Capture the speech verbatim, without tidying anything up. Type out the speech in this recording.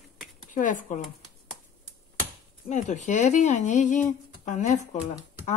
Πιο εύκολα. Με το χέρι ανοίγει πανεύκολα.